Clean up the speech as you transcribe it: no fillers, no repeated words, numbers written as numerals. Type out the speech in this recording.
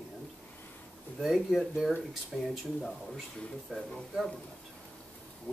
They get their expansion dollars through the federal government.